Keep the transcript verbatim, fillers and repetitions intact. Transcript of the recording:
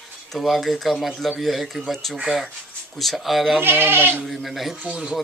तो आगे का मतलब यह है कि बच्चों का कुछ आराम मजदूरी में नहीं पूर्ण हो।